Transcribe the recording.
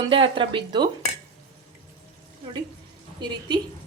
ಒಂದೇ ಹತ್ರ ಬಿದ್ದು ನೋಡಿ ಈ ರೀತಿ.